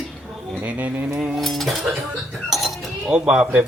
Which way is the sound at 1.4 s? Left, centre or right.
Centre.